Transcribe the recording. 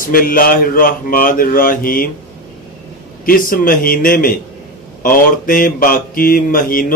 बिस्मिल्लाहिर्रहमानिर्रहीम। किस महीने में औरतें बाकी महीनों